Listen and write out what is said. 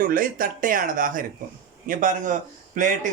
உள்ள தட்டையானதாக இருக்கும். இங்கே பாருங்க, பிளேட்டு.